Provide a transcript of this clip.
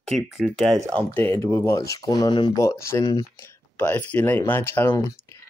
Keep you guys updated with what's going on in boxing. But if you like my channel,